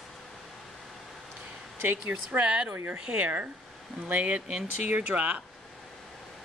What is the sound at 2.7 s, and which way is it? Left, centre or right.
Speech, right.